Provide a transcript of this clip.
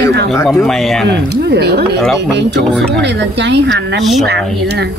Nước mắm me nè, lóc mắm trui nè, cháy hành em muốn làm gì nữa nè.